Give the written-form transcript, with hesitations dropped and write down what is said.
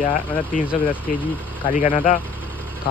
मतलब 310 kg खाली करना था।